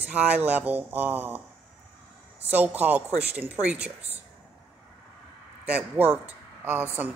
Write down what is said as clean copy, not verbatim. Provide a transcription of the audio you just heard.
High-level so-called Christian preachers that worked some.